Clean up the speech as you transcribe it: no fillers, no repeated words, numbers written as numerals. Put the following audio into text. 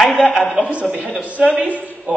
Either at the Office of the Head of Service or